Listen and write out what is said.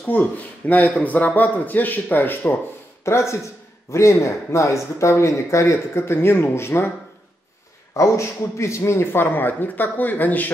И на этом зарабатывать. Я считаю, что тратить время на изготовление кареток это не нужно. А лучше купить мини-форматник такой. Они сейчас